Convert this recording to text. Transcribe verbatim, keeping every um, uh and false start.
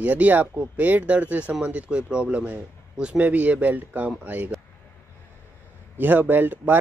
यदि आपको पेट दर्द से संबंधित कोई प्रॉब्लम है उसमें भी ये बेल्ट काम आएगा। यह बेल्ट बारह।